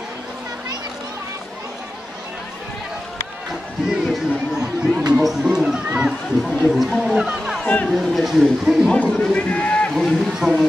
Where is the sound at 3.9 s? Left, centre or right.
Centre.